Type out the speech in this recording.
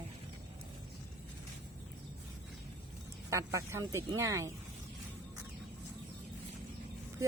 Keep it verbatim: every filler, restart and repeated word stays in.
ตัดปักชำติดง่าย